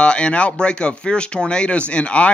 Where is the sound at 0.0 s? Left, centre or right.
Left.